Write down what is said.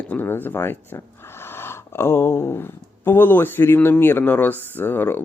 Як воно називається. По волоссю рівномірно.